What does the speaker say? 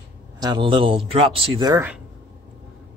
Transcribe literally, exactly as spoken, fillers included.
Had a little dropsy there.